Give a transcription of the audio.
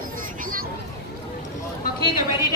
Okay, they're ready.